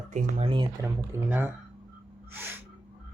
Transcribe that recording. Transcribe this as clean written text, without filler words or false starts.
மணி எத்தனை பார்த்தீங்கன்னா.